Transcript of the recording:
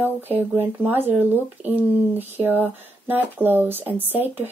Her grandmother looked in her nightclothes and said to